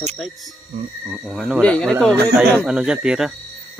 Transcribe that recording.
Tights. Oo, ano, wala, Hindi, ganito, wala naman ganito tayong ano dyan, pera.